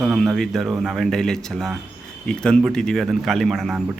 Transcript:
ನಮ್ಮ ನವಿದ್ದರು ನಾವೇನು ಡೈಲಿ ಹೆಚ್ಚಲ್ಲ, ಈಗ ತಂದುಬಿಟ್ಟಿದ್ದೀವಿ, ಅದನ್ನು ಖಾಲಿ ಮಾಡೋಣ ಅಂದ್ಬಿಟ್ಟು.